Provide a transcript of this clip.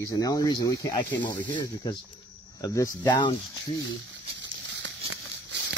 And the only reason I came over here is because of this downed tree.